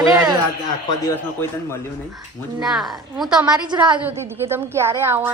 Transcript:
કોઈ આજે આખો દિવસમાં કોઈ તને મળ્યું નહીં? હું જ. ના, હું તમારી જ રાહ જોતી હતી કે તમે ક્યારે આવો.